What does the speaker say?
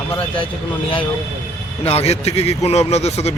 আমরা চাইছি কোনো ন্যায় হোক। মানে আগের থেকে কি কোনো আপনাদের সাথে?